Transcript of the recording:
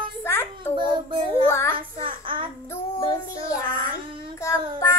Satu buah Beberapa saat durian.